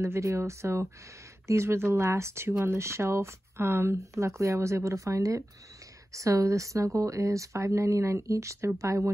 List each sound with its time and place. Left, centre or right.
0.0 s speech: right
3.9 s speech: right